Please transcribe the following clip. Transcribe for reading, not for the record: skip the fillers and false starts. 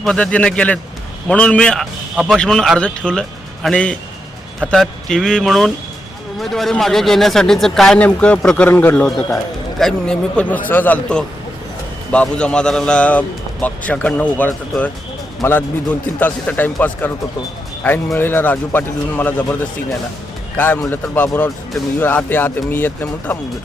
पद्धतीने केलेत म्हणून मी अपक्ष म्हणून अर्ज ठेवलं आणि आता TV म्हणून. उमेदवारी मागे घेण्यासाठीचं काय नेमकं प्रकरण घडलं होतं काय? काय, मी नेहमी पण सहज आलतो. बाबू जमादाराला पक्षाकडनं उभा राहतो. मला मी 2-3 तास इथं टाइमपास करत होतो. ऐन वेळेला राजू पाटील येऊन मला जबरदस्ती न्यायला. काय म्हणलं तर बाबूराव ते मी आते आते, मी येत नाही म्हणून थांबून घेतलो.